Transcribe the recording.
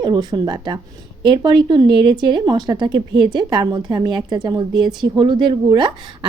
রসুন বাটা। এরপর একটু নেড়ে চেড়ে মশলাটাকে ভেজে তার মধ্যে আমি 1 চা চামচ দিয়েছি হলুদের গুঁড়া।